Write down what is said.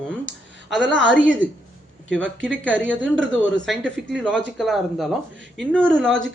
அதெல்லாம் அரியது, ஓகேவா? கிடைக்க அரியதுன்றது ஒரு சயின்டிஃபிக்லி லாஜிக்கலாக இருந்தாலும் இன்னொரு.